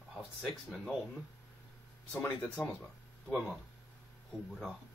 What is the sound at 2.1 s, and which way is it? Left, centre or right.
Speech, left.